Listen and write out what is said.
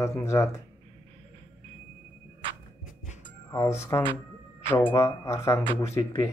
Жат. Алысқан жауға арқаңды көрсетпе.